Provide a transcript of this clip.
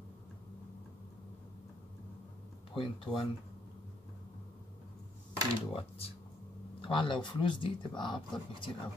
0.1 كيلو وات. طبعا لو فلوس دي تبقى أفضل بكتير قوي.